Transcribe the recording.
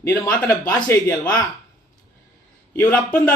ನೀನು ಮಾತಾಡೋ ಭಾಷೆ ಇದೆಯಲ್ವಾ, ಇವರಪ್ಪಂದ.